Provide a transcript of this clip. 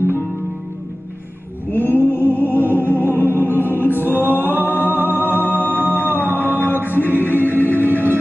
Ùn sò.